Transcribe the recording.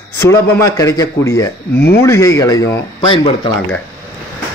சுலபமாக கிடைக்கக்கூடிய மூலிகைகளையும் பயன்படுத்தலாங்க.